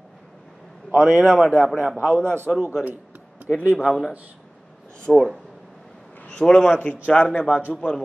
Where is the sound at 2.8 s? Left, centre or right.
Right.